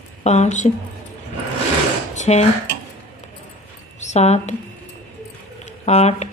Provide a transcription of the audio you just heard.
5 6 7 8।